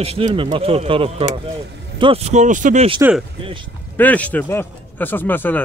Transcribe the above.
İşləyirmi motor, korobka? 4 skorustu 5-dir. 5-dir. Bax, əsas məsələ.